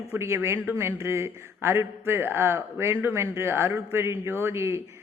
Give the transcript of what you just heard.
புரிய வேண்டும் என்று அருட்பெருஞ்சோதி.